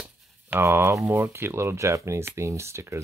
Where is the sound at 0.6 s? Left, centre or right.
Right.